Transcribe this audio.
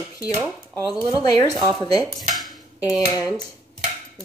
Peel all the little layers off of it, and